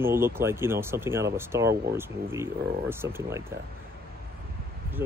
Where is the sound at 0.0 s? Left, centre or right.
Centre.